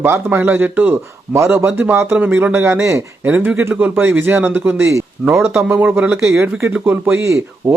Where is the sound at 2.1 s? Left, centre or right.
Right.